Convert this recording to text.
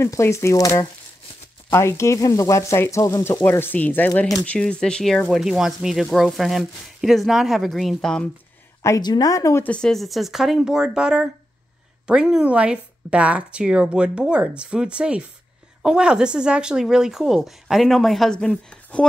Placed the order. I gave him the website, told him to order seeds. I let him choose this year what he wants me to grow for him. He does not have a green thumb. I do not know what this is. It says cutting board butter. Bring new life back to your wood boards. Food safe. Oh, wow. This is actually really cool. I didn't know my husband